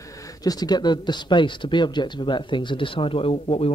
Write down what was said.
Just to get the space to be objective about things and decide what we